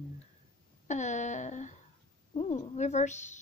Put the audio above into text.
Ooh, reverse.